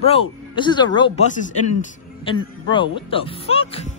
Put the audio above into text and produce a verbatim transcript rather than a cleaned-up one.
Bro, this is a real buses in, and bro, what the fuck?